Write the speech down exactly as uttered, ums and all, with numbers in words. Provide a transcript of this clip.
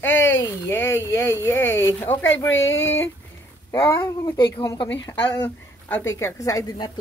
Hey, yay, yay, yay. Okay, Brie. So, we take home kami. I'll, I'll take care because I did not.